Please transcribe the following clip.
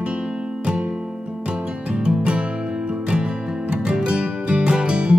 (no speech)